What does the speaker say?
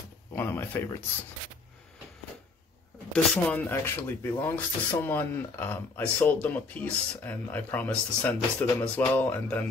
One of my favorites. This one actually belongs to someone. I sold them a piece and I promised to send this to them as well, and then